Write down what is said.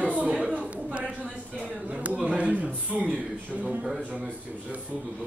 Особи. Упередженості. Не було навіть сумнівів щодо упередженості вже суду до.